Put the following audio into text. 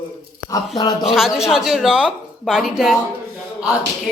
আপনারা সাজো সাজো রব বাড়িটায়। আজকে।